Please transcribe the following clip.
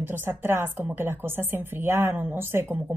Atrás, como que las cosas se enfriaron, no sé, como